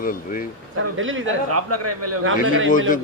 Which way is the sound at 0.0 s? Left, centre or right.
Left.